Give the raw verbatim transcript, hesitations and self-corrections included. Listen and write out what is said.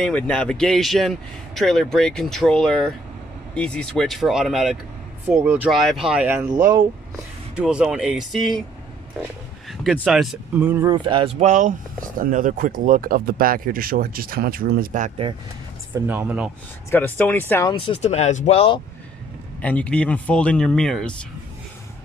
With navigation, trailer brake controller, easy switch for automatic four-wheel drive, high and low, dual zone A C, good size moonroof as well. Just another quick look of the back here to show just how much room is back there. It's phenomenal. It's got a Sony sound system as well, and you can even fold in your mirrors.